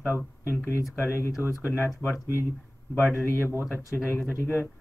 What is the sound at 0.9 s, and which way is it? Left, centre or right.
Speech, left.